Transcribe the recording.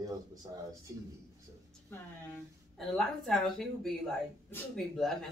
Else besides TV. So. Man. And a lot of times people be bluffing.